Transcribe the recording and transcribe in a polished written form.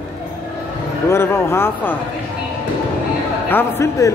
Agora vai o Rafa. Rafa, filho dele.